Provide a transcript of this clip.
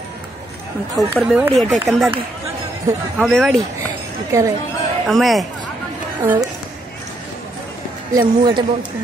तो ऊपर बेवाड़ी अटे कंधा पे। हाँ, बेवाड़ी। करे। हमें। ले, मुँह अटे बहुत।